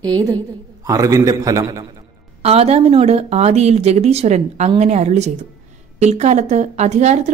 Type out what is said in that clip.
ഏത്? അറിവിന്റെ ഫലം. ആദാമിനോട് ആദിയിൽ ജഗദീശ്വരൻ അങ്ങനെ അരുളി ചെയ്തു. പിൽക്കാലത്ത് അധികാരത്തിൽ.